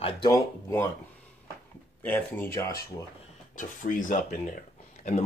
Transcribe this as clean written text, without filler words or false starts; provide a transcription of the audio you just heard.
I don't want Anthony Joshua to freeze up in there. And the